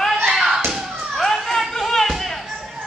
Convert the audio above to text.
Вот так, другой.